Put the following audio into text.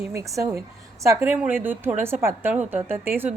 Mix होईल. साखरेमुळे दूध थोडंसं पातळ होतं, तर ते सुद्धा.